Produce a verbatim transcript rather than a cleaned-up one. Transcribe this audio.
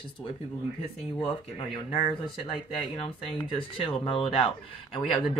To where people be pissing you off, getting on your nerves and shit like that. You know what I'm saying? You just chill, mellow it out. And we have the